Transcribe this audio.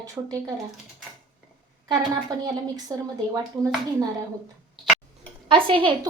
छोटे करा, कारण आपण याला मिक्सरमध्ये वाटूनच घेणार आहोत. असे हे.